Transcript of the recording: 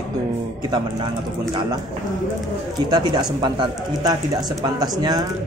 Itu kita menang ataupun kalah, kita tidak sepantasnya.